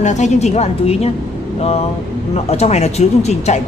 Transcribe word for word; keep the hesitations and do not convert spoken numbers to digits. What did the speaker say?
Thay chương trình các bạn chú ý nhé. Ờ, ở trong này là chứa chương trình chạy.